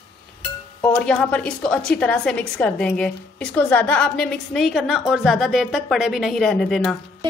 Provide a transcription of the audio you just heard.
और यहाँ पर इसको अच्छी तरह से मिक्स कर देंगे। इसको ज़्यादा आपने मिक्स नहीं करना और ज़्यादा देर तक पड़े भी नहीं रहने देना।